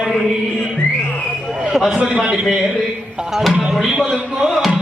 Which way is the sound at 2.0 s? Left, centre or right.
Right.